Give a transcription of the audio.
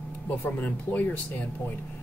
But from an employer standpoint,